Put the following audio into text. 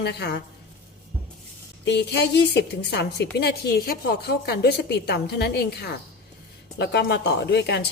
นะคะ ตีแค่ 20-30 วินาทีแค่พอเข้ากันด้วย speed ต่ำเท่านั้นเองค่ะ แล้วก็มาต่อด้วยการ